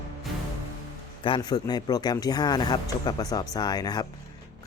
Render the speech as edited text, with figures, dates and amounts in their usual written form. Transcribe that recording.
การฝึกในโปรแกรมที่ 5 นะครับ ชกกับกระสอบทรายนะครับ